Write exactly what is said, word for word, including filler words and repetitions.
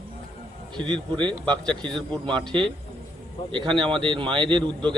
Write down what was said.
খিদিরপুরে, বাকচা খিদিরপুর মাঠে, এখানে আমাদের মায়েদের উদ্যোগে।